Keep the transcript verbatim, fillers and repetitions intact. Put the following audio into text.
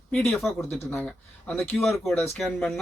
பிடிஎஃபாக கொடுத்துட்டு இருந்தாங்க. அந்த கியூஆர் கோடை ஸ்கேன் பண்ணால்.